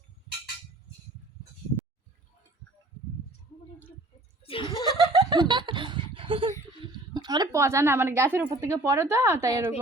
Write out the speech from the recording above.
আরে পচা না, মানে গাছের উপর থেকে পড়ে তো, তাই এরকম।